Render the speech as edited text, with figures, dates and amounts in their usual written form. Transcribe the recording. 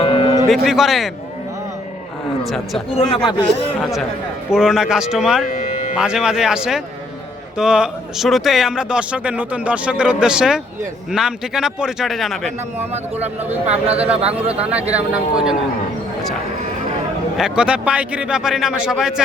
বিক্রি করেন? আচ্ছা আচ্ছা, পুরোনা পাবি। আচ্ছা, পুরোনা কাস্টমার মাঝে মাঝে আসে। তো শুরুতেই আমরা দর্শকদের, নতুন দর্শকদের উদ্দেশ্যে নাম, ঠিকানা, পরিচয়টা জানাবেন। নাম মোহাম্মদ গোলাম নবী, পাবনা জেলা, ভাঙ্গুড়া থানা, গ্রামের নাম কৈডাঙ্গা। আচ্ছা, এক কথায় পাইকারি ব্যাপারী নামে সবাই।